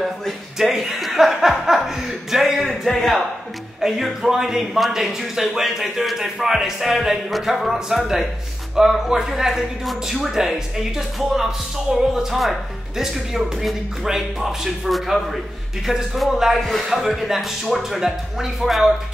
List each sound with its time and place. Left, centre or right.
0.0 s a man's voice: centre
3.8 s a man's voice: centre